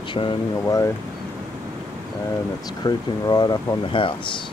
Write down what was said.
Churning away, and it's creeping right up on the house.